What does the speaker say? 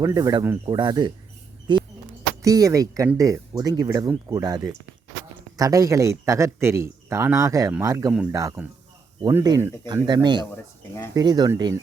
துவண்டு விடவும் கூடாது, தீயவை கண்டு ஒதுங்கிவிடவும் கூடாது. தடைகளை தகர்த்தெறி, தானாக மார்க்கம் உண்டாகும். ஒன்றின் அந்தமே பிறிதொன்றின்.